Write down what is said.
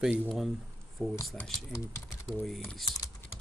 B1 /employees.